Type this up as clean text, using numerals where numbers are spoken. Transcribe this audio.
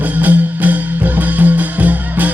(no speech)